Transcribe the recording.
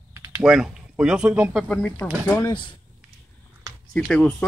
Bueno, pues yo soy Don Pepe Mil Profesiones. Si te gustó